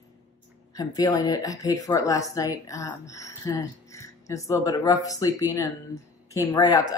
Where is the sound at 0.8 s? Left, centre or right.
Centre.